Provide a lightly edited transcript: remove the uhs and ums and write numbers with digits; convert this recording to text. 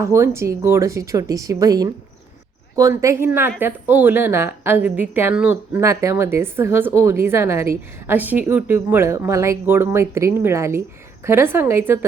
आहोंची गोड अशी छोटीशी बहीण. कोणत्याही नात्यात ओवलं ना, अगदी त्या नात्यामध्ये सहज ओवली जाणारी अशी यूट्यूबमुळं मला एक गोड मैत्रीण मिळाली. खरं सांगायचं तर.